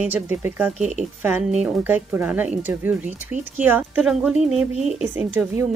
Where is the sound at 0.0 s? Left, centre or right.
Centre.